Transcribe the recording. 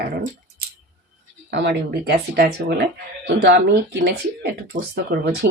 কারণ আমার uric acid আছে বলে, কিন্তু আমি কিনেছি, একটু পোস্ত করবো।